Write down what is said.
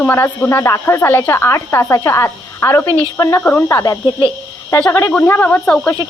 सुमारास गुन्हा दाखल झाल्याच्या 8 तासाच्या आत आरोपी निष्पन्न करून ताब्यात घेतले. त्याच्याकडे गुन्ह्याबाबत चौकशी.